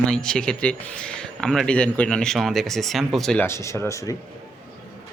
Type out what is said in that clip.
সেক্ষেত্রে আমরা ডিজাইন করি না, অনেক সময় আমাদের কাছে স্যাম্পল চলে আসে সরাসরি।